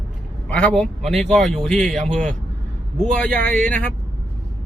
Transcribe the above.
มาครับผม วันนี้ก็อยู่ที่อำเภอ บัวใหญ่นะครับ